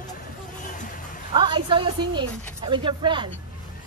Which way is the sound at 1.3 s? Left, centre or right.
Centre.